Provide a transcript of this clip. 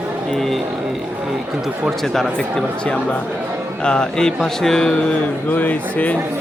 কিন্তু করছে তারা, দেখতে পাচ্ছি আমরা। এই পাশে রয়েছে।